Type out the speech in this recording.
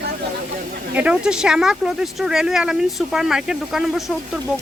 এটা হচ্ছে Shyama cloth store, railway Alamin super market, দোকান নম্বর 70,